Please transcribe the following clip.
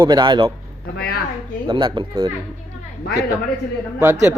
ไม่ได้หรอก ทำไมอ่ะ น้ำหนักมันเกิน ไม่เราไม่ได้เฉลี่ยน้ำหนัก ประมาณ7